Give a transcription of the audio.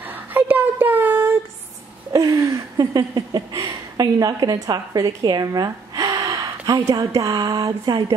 Hi, dog dogs. Are you not going to talk for the camera? Hi, dog dogs. Hi, dog.